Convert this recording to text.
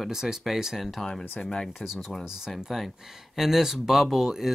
But to say space and time and to say magnetism is one is the same thing. And this bubble